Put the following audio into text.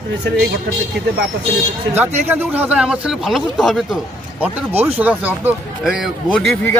ছেলে এই ঘটনার প্রেক্ষিতে বা আপনার ছেলে যাতে এখান থেকে উঠা যায়, আমার ছেলে ভালো করতে হবে তো, অর্থের ভবিষ্যৎ আছে, অর্থ বডি ফিগার।